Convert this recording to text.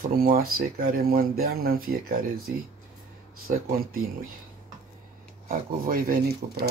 Frumoase care mă îndeamnă în fiecare zi să continui. Acum voi veni cu